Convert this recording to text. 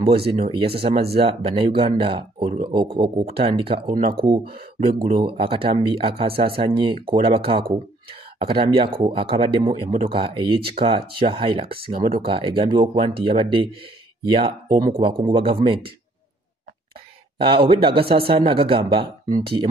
Emboozi eno eyasasamazza Bannayuganda okutandika olunaku lw'eggulo, akatambi akasaasaanye k'olabako ako, akatambi ako akabaddemu emmotoka ey'ekika kya Hilux, nga mmotoka egambibwa okuba nti yabadde ya omu ku bakungu ba gavumenti. Obwedda agasaasaana gagamba nti.